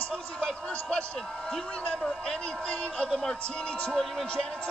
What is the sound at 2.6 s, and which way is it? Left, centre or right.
Speech, left.